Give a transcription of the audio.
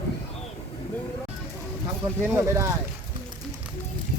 ทำคอนเทนต์ก็ไม่ได้